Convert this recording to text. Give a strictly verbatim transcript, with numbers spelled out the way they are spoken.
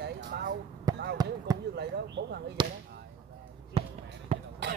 Vậy tao tao thiếu con cung với lì đó, bốn thằng y vậy đó.